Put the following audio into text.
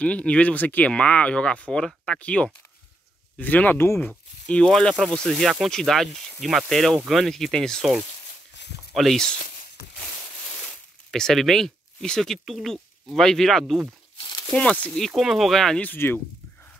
Em vez de você queimar, jogar fora, tá aqui, ó, virando adubo. E olha para vocês verem a quantidade de matéria orgânica que tem nesse solo. Olha isso. Percebe bem? Isso aqui tudo vai virar adubo. Como assim? E como eu vou ganhar nisso, Diego?